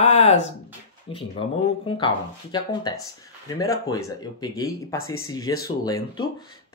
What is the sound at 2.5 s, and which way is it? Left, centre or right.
Speech, centre.